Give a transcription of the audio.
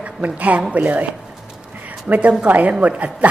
มันแท้งไปเลย ไม่ต้องคอยให้หมดอัตตา